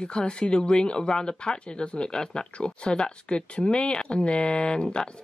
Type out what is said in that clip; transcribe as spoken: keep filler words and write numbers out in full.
You kind of see the ring around the patch, it doesn't look as natural. So that's good to me. And then that's